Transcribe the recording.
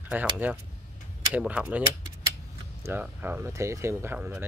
Hai họng thấy không? Thêm một họng nữa nhé. Đó, họng nó thế thêm một cái họng ở đây.